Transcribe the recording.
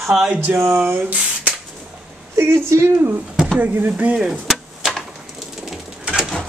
Hi, John. Look at you drinking a beer.